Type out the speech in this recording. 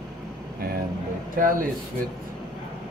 And it tallies with